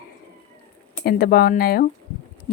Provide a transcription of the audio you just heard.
ఎంత బాగున్నాయో.